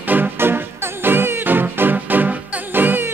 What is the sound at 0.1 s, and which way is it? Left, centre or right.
Music, right.